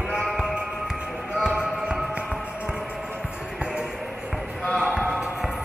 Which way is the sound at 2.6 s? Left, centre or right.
Centre.